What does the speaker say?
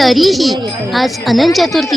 तरीही आज अनंत चतुर्थी.